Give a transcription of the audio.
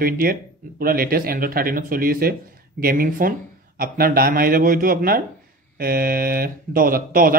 28, পূৰা latest Android 13ত চলি আছে, গেমিং ফোন। আপোনাৰ দাম আহি যাব এইটো আপোনাৰ 10,000।